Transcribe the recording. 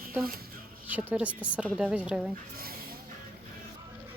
449 гривень.